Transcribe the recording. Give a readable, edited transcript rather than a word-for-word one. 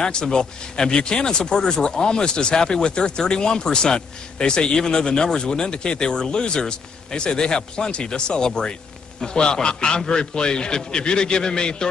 Jacksonville, and Buchanan supporters were almost as happy with their 31%. They say even though the numbers would indicate they were losers, they say they have plenty to celebrate. Well, I'm very pleased. If you'd have given me